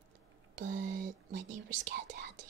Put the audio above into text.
But my neighbor's cat had